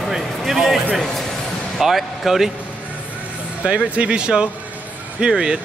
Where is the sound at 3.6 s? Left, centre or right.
Right.